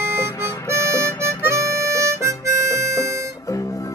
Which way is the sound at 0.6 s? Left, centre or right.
Right.